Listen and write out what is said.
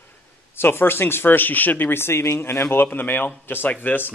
So first things first, you should be receiving an envelope in the mail, just like this.